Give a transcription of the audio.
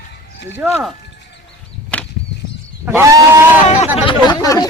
જોજો.